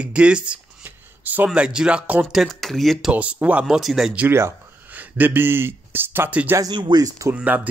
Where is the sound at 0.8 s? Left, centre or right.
Right.